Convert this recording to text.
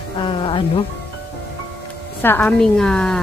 Ano, sa aming